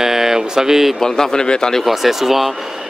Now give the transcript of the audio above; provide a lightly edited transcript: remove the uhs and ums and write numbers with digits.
Vous savez, balontan fana bɛ tan de quoi, c'est souvent.